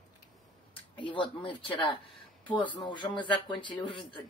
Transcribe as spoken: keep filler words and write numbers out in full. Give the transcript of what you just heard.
И вот мы вчера поздно уже мы закончили, уже.